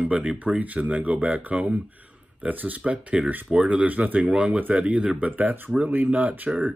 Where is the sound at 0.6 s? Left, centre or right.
Right.